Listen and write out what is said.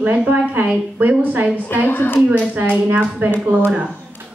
Led by Kate, we will say the states of the USA in alphabetical order.